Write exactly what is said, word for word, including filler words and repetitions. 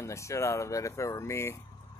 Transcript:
The shit out of it if it were me.